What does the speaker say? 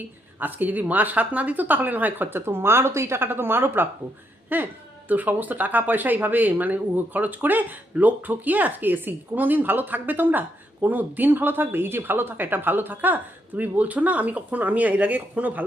আজকে যদি মা সাথ না দিত তাহলে না হয় খরচা, তো মারও তো এই টাকাটা তো মারও প্রাপ্য। হ্যাঁ, তো সমস্ত টাকা পয়সা এইভাবে মানে খরচ করে লোক ঠকিয়ে আজকে এসি। কোনো দিন ভালো থাকবে তোমরা? কোনো দিন ভালো থাকবে? এই যে ভালো থাকা, এটা ভালো থাকা তুমি বলছো না? আমি এর আগে কখনো ভালো।